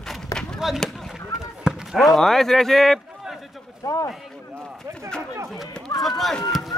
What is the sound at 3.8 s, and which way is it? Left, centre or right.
Speech, left.